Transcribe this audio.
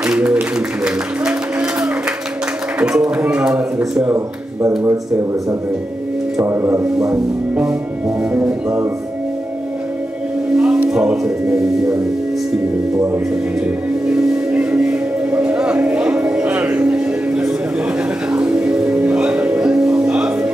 We really appreciate it. Let's all hang out after the show by the merch table or something. Talk about life, love, politics, maybe if you have any speed or blow or something too.